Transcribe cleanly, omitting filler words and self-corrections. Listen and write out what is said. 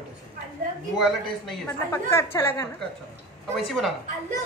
वो वाला टेस्ट नहीं है। मतलब पक्का अच्छा लगा ना? पक्का अच्छा लगा। अब ऐसी बनाना।